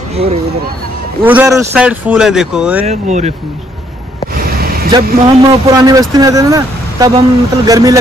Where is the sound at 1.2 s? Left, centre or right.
Centre.